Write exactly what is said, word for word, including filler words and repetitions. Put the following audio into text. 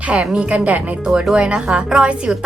แถมมีกันแดดในตัวด้วยนะคะ รอยสิว